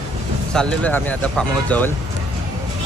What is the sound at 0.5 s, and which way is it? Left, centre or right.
Speech, centre.